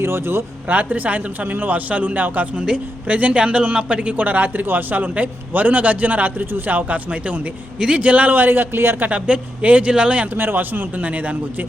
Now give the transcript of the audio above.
ఈరోజు రాత్రి సాయంత్రం సమయంలో వర్షాలు ఉండే అవకాశం ఉంది. ప్రజెంట్ ఎండలు ఉన్నప్పటికీ కూడా రాత్రికి వర్షాలు ఉంటాయి. వరుణ గర్జన రాత్రి చూసే అవకాశం అయితే ఉంది. ఇది జిల్లాల వారీగా clear cut update, ఏ ఏ జిల్లాలో ఎంత మేర వర్షం ఉంటుందనే దాని గురించి.